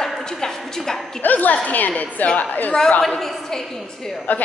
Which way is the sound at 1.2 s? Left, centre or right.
Left.